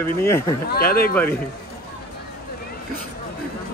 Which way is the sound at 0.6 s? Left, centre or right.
Left.